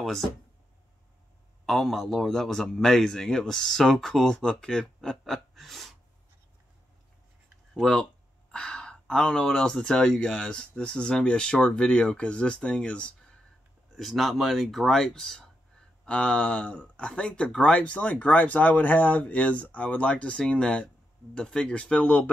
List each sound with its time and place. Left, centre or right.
1.7 s a man's voice: centre
7.7 s speech: centre
13.9 s a man's voice: centre